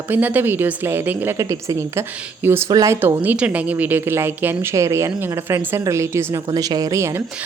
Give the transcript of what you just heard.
അപ്പോൾ ഇന്നത്തെ വീഡിയോസിൽ ഏതെങ്കിലുമൊക്കെ ടിപ്സ് നിങ്ങൾക്ക് യൂസ്ഫുള്ളായി തോന്നിയിട്ടുണ്ടെങ്കിൽ വീഡിയോയ്ക്ക് ലൈക്ക് ചെയ്യാനും ഷെയർ ചെയ്യാനും ഞങ്ങളുടെ ഫ്രണ്ട്സ് ആൻഡ് റിലേറ്റീവ്സിനൊക്കെ ഒന്ന് ഷെയർ ചെയ്യാനും.